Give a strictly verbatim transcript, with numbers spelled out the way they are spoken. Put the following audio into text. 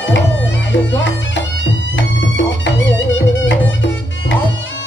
Ayo, Dok.